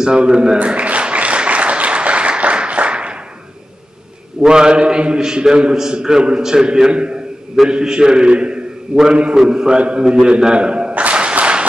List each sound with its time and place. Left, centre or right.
0.0 s a man's voice: right
0.7 s applause: right
4.4 s a man's voice: right
11.1 s a sound: right